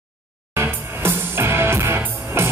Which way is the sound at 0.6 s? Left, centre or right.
Right.